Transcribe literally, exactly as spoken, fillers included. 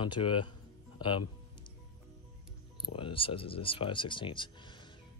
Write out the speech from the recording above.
Onto a, um, what it says is this five sixteenths.